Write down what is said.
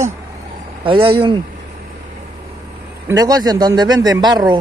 Ahí hay un negocio en donde venden barro.